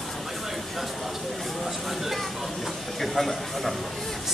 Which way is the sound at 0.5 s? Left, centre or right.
Centre.